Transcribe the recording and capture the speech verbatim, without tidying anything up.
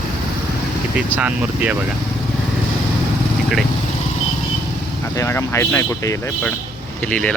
किती छान मूर्ती आहे बघा इकडे. आता हे मला माहीत नाही कुठे येईल, पण हे लिहिलेलं.